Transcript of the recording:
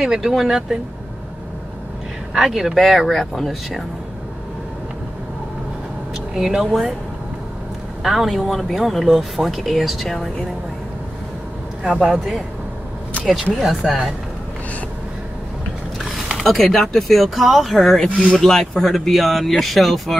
Even doing nothing. I get a bad rap on this channel. And you know what? I don't even want to be on the little funky ass channel anyway. How about that? Catch me outside. Okay, Dr. Phil, call her if you would like for her to be on your show for